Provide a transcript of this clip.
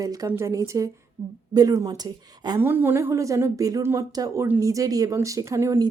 Welcome জানিয়েছে বেলুড় মঠে। এমন মনে হলো যেন বেলুড় মঠটা ওর নিজেরই এবং সেখানেও।